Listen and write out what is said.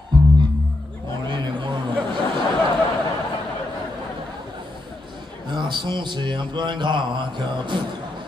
Bon, lui, il est moins. Un son, c'est un peu ingrat, hein.